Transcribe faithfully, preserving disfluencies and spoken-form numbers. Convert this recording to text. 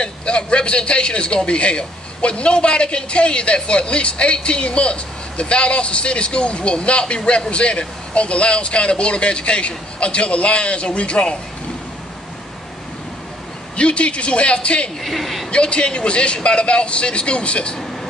Uh, representation is gonna be held. Well, nobody can tell you that for at least eighteen months, the Valdosta City Schools will not be represented on the Lowndes County Board of Education until the lines are redrawn. You teachers who have tenure, your tenure was issued by the Valdosta City School System.